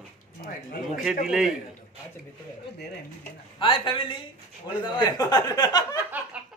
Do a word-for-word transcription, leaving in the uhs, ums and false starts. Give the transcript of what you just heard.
মুখে দিলেই। High family বলে দাও একবার।